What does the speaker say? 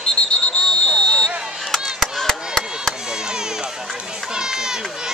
Somebody moved.